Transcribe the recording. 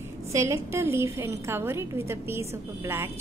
Select a leaf and cover it with a piece of a black.